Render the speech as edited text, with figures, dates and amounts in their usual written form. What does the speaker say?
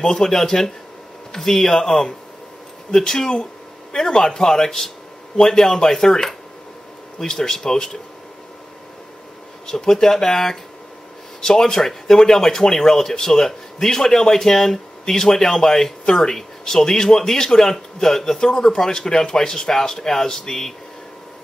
Both went down 10. The two Intermod products went down by 30. At least they're supposed to. So put that back. So I'm sorry, they went down by 20 relative. So these went down by 10, these went down by 30. So these go down, the third order products go down twice as fast as the